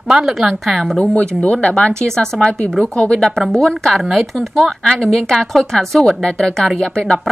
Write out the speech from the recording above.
បានលើកឡើងថា មនុស្សមួយចំនួនដែលបានជាសះស្បើយពីវីរុស COVID-19 ករណីធ្ងន់ធ្ងរអាចនឹងមានការខូចខាតសួតដែលត្រូវការរយៈពេល